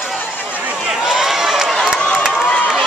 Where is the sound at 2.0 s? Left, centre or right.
Left.